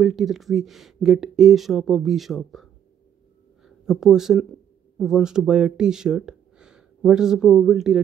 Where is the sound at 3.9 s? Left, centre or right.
Centre.